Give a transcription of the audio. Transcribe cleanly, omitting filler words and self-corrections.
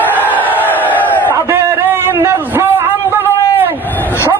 তাদের এই ন্যায্য আন্দোলনে।